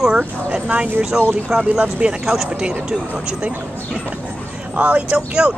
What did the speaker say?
At 9 years old, he probably loves being a couch potato too, don't you think? Oh, he's so cute.